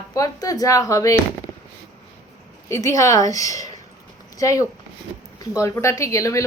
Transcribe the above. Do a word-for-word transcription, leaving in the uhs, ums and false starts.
তারপর তো যা হবে ইতিহাস। যাই হোক, গল্পটা ঠিক এলোমেলো।